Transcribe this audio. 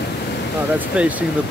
That's facing the